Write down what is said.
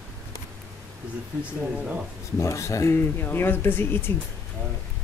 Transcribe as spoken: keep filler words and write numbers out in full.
Is the food still in his mouth? It's nice, eh? Mm. Yeah. He was busy eating.